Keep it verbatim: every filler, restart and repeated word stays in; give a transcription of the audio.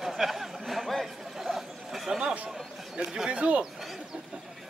Ouais, ça marche, il y a du réseau.